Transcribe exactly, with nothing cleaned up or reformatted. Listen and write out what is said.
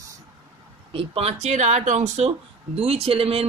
এই পাঁচের আট অংশ দুই ছেলে মেয়ের।